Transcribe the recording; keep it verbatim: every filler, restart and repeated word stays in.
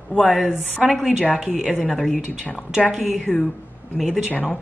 Was Chronically Jackie is another YouTube channel. Jackie, who made the channel,